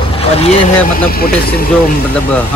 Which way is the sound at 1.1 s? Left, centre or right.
Left.